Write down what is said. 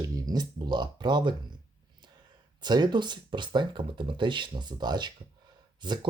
Рівність була правильною. Це є досить простенька математична задачка, з якою